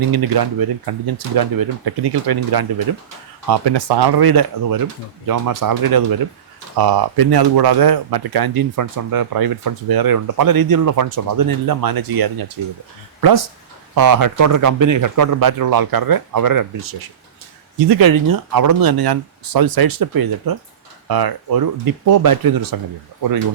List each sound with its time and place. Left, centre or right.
0.1 s speech: right